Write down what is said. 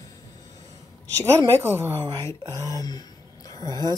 She got a makeover, all right. Her husband.